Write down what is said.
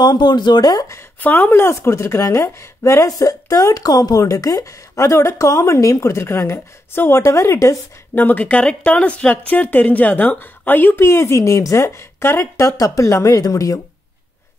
காம்பவுண்ட்ஸோட formulas கொடுத்துருக்குறாங்க. வேற third காம்பவுண்டுக்கு அதோட காமன் நேம் கொடுத்துருக்குறாங்க. So whatever it is, நமக்கு கரெக்டான ஸ்ட்ரக்சர் தெரிஞ்சாதான் IUPAC நேம்ஸை கரெக்டாக தப்பு இல்லாமல் எழுத முடியும்.